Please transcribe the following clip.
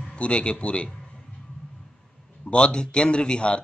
पूरे के पूरे बौद्ध केंद्र विहार।